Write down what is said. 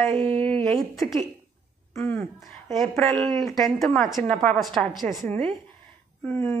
8కి, April 10th మా చిన్న పాప స్టార్ట్ చేసింది.